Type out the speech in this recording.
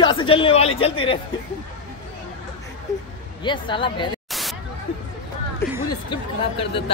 से जलने वाली जलती रहती। ये साला पूरी स्क्रिप्ट खराब कर देता।